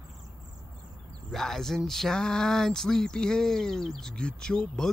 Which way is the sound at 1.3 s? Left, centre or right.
Centre.